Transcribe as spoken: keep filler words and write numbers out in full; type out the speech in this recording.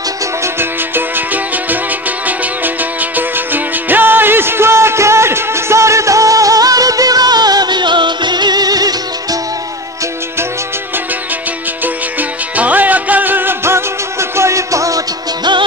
या इश्क खेड़ सरदार दीवानियां दी, आए अकल मंद कोई पहुंच ना।